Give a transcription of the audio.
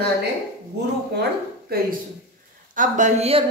ખૂણાને ગુરુકોણ કહીશું. આ બાહ્ય.